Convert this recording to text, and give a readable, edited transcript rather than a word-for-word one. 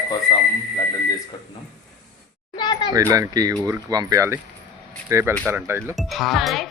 కోసం లడ్డూలు చేసుకుంటున్నాం. వీళ్ళకి ఊరికి పంపించాలి, రేపు వెళ్తారంట వీళ్ళు. హాయ్.